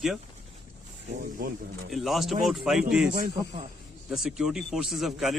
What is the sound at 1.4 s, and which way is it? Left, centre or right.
Speech, right.